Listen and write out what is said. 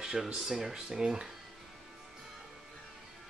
Show the singer singing.